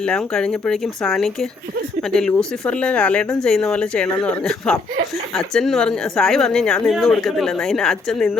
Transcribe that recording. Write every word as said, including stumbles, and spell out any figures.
എല്ലാം കഴിഞ്ഞപ്പോഴേക്കും സാനിക്ക് മറ്റേ ലൂസിഫറിലെ ലാലേട്ടൻ ചെയ്യുന്ന പോലെ ചെയ്യണമെന്ന് പറഞ്ഞു. അപ്പോൾ അച്ഛൻ എന്ന് പറഞ്ഞ സായി പറഞ്ഞു ഞാൻ നിന്ന് കൊടുക്കത്തില്ലെന്ന്. അതിന് അച്ഛൻ നിന്ന്.